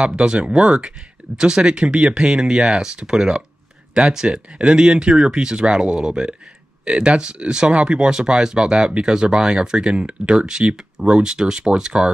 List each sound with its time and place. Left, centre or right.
0.0 s speech: centre